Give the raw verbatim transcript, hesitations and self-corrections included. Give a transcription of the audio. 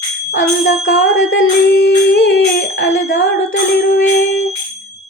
ಅಂಧಕಾರದಲ್ಲಿ ಅಲೆದಾಡುತ್ತಲಿರುವೆ.